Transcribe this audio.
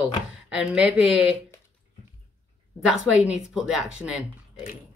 And maybe that's where you need to put the action in.